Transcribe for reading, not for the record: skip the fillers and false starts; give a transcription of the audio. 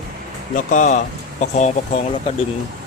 แล้วก็ประคองประคองแล้วก็ดึง